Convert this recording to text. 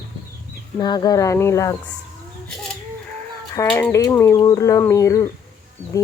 Nagarani vlogs. Hi అండి, మీ ఊర్లో మీరు.